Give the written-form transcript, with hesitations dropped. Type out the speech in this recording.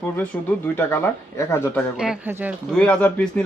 পড়বে শুধু দুইটা কালার 1000 টাকা করে। 1000। 2000 পিস।